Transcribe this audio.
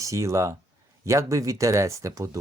Сіла, як би вітерець не подув.